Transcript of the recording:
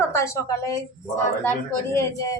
তাই সকালে স্নান দান করিয়ে যে।